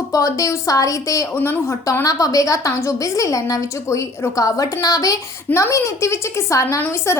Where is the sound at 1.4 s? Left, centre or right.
Left.